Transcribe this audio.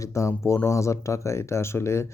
দাম 15,000 টাকা। এটা আসলে।